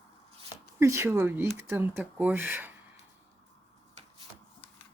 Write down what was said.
І чоловік там також.